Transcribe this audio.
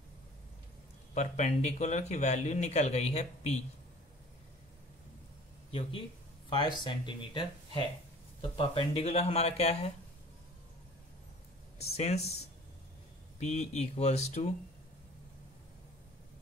Perpendicular की value निकल गई है P, जो कि 5 सेंटीमीटर है। तो परपेंडिकुलर हमारा क्या है, since P equals to